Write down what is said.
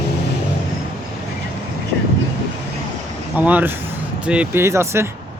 আমার যে পেজ আছে।